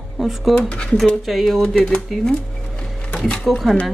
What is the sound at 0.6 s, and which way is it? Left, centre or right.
Speech, centre.